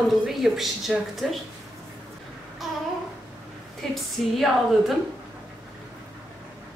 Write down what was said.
Dolayı yapışacaktır. Tepsiyi yağladım.